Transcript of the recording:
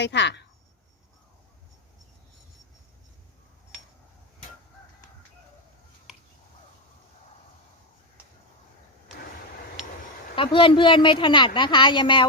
ค่ะ ถ้าเพื่อนเพื่อนไม่ถนัดนะคะยายแมว